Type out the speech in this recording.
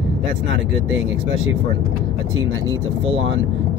That's not a good thing, especially for a team that needs a full-on